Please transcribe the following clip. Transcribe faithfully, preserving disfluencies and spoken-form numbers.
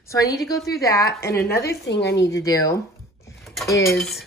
So I need to go through that. And another thing I need to do is